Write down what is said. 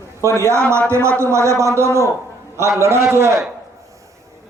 पण या माध्यमातून माझ्या बांधवांनो, हा लढा जो आहे.